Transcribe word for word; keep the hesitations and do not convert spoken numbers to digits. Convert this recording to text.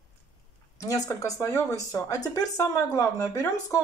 Несколько слоев и все. А теперь самое главное. Берем